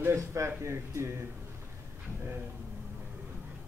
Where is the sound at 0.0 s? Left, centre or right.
Right.